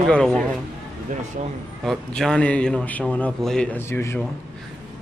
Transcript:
Go to Walmart. You didn't show me. Oh, Johnny, you know, showing up late as usual.